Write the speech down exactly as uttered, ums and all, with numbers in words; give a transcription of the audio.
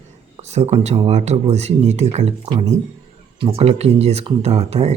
So కొంచెం water పోసి నీట్గా కలుపుకొని ముక్కలు క్లీన్ చేసుకున్న తర్వాత.